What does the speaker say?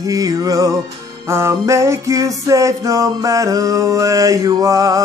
Hero. I'll make you safe no matter where you are.